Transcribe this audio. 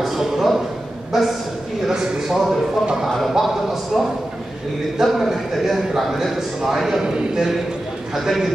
الصادرات، بس في رسم صادر فقط على بعض الأصناف اللي الدولة محتاجاها في العمليات الصناعية، وبالتالي هتجد.